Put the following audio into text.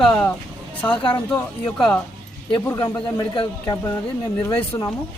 సహకారంతో ఈ యొక్క ఏపూర్ గ్రామ పంచాయతీ మెడికల్ క్యాంప్ అనేది మేము నిర్వహిస్తున్నాము.